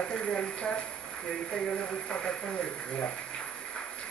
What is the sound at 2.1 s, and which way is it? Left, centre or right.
Speech, left.